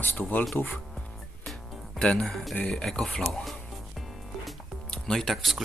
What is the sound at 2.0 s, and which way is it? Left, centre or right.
Speech, centre.